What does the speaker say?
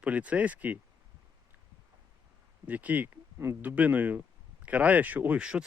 Поліцейський, який дубиною карає, що ой, що це.